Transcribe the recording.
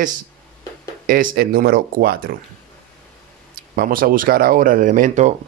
Es el número 4. Vamos a buscar ahora el elemento